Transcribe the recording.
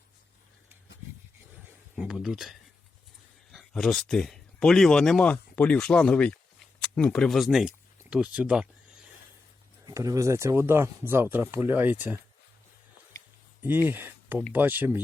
Будуть рости. Поліва нема, полів шланговий, ну, привозний. Тут сюди привезеться вода, завтра поляється. І побачимо.